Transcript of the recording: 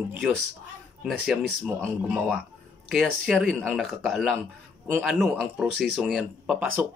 Diyos na siya mismo ang gumawa. Kaya siya rin ang nakakaalam kung ano ang prosesong yan papasok.